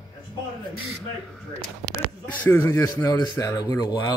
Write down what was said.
And spotted a huge maple tree. This is Susan just noticed that a little while.